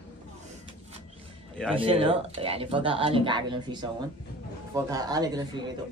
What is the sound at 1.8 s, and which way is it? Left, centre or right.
Speech, centre.